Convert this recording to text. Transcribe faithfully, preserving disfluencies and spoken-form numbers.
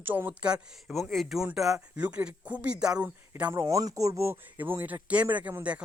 চমৎকার এবং এই ড্রোনটা লুক খুবই দারুণ। এটা আমরা অন করব এবং এটা ক্যামেরা কেমন দেখা।